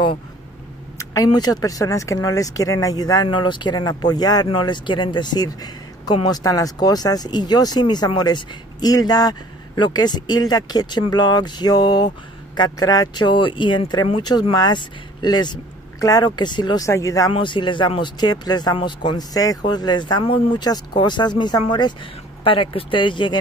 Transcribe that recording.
Hay muchas personas que no les quieren ayudar, no los quieren apoyar, no les quieren decir cómo están las cosas. Y yo sí, mis amores, Hilda, lo que es Hilda Kitchen Blogs, yo, Catracho y entre muchos más, claro que sí los ayudamos y les damos tips, les damos consejos, les damos muchas cosas, mis amores, para que ustedes lleguen.